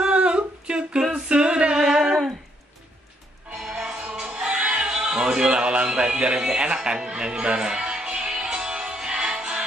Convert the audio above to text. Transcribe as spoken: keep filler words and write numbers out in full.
Cukup sudah. Oh, diulang-ulang rap biar enak kan nyanyi bareng.